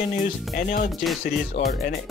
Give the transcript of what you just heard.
Can use any J series or any.